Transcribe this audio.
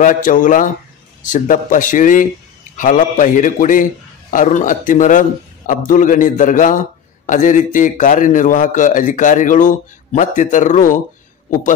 ಚೌಗ್ಲಾ, ಸಿದ್ದಪ್ಪ ಶೀಳಿ, ಹಾಲಪ್ಪ ಹಿರೇಕುಡಿ, ಅರುಣ್ ಅತ್ತಿಮರದ್, ಅಬ್ದುಲ್ ಗನಿ ದರ್ಗಾ, ಅದೇ ರೀತಿ ಕಾರ್ಯನಿರ್ವಾಹಕ ಅಧಿಕಾರಿಗಳು ಮತ್ತಿತರರು.